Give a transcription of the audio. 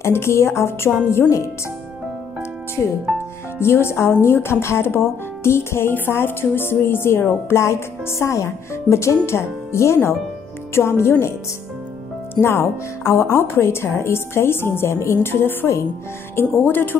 And gear of drum unit. 2. Use our new compatible DK5230 black, cyan, magenta, yellow drum units. Now, our operator is placing them into the frame in order to